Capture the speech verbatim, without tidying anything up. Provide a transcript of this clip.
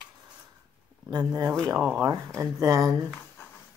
And there we are. And then